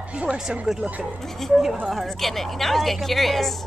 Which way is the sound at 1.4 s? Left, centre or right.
Centre.